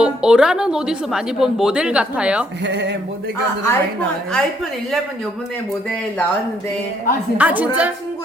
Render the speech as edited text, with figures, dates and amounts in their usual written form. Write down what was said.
오라는 어디서 많이 본 모델 같아요. 네, 모델 견들이 많이 나와요. 아이폰 11 요번에 모델 나왔는데 아, 진짜? 친구.